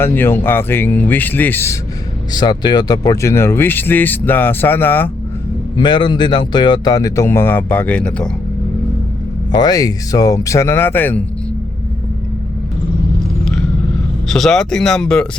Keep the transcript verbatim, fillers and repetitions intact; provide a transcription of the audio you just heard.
Yung aking wishlist sa Toyota Fortuner. Wishlist na sana meron din ang Toyota nitong mga bagay na to. Okay, so umpisa na natin. So sa ating number.